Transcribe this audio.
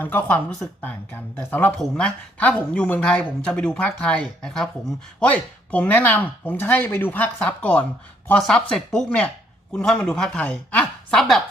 มันก็ความรู้สึกต่างกัน แต่สำหรับผมนะ ถ้าผมอยู่เมืองไทยผมจะไปดูพากย์ไทยนะครับผมเฮ้ยผมแนะนำผมจะให้ไปดูพากย์ซับก่อน พอซับเสร็จปุ๊บเนี่ย คุณค่อยมาดูพากย์ไทยอ่ะซับแบบ